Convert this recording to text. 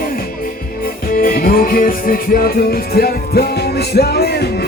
Bukiet tych kwiatów, tak pomyślałem.